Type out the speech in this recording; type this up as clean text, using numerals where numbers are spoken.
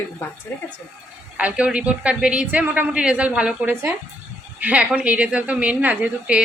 বাচ্চা দেখেছো, কালকে ওর রিপোর্ট কার্ড বেরিয়েছে, মোটামুটি রেজাল্ট ভালো করেছে। এখন এই রেজাল্ট তো মেন না, যেহেতু।